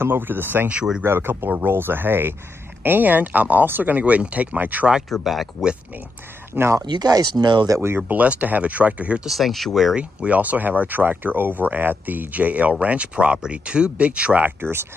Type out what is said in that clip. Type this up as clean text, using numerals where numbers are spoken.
Come over to the sanctuary to grab a couple of rolls of hay. And I'm also going to go ahead and take my tractor back with me. Now, you guys know that we are blessed to have a tractor here at the sanctuary. We also have our tractor over at the JL Ranch property, two big tractors.